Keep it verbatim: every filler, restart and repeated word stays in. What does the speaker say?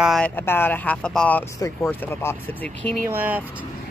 Got about a half a box, three quarters of a box of zucchini left.